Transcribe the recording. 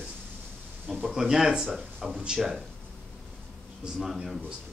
Он поклоняется, обучая знанию о Господе.